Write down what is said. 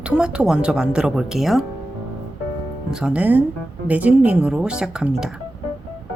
토마토 먼저 만들어 볼게요. 우선은 매직링으로 시작합니다.